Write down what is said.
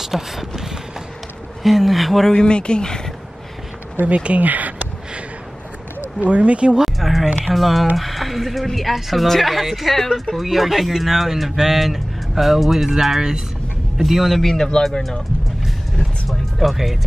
Stuff. And what are we making? We're making what? All right, hello. I literally asked him to ask him. We are here now in the van with Zaris. Do you want to be in the vlog or no? It's fine. Okay, it's